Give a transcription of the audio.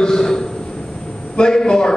Late March.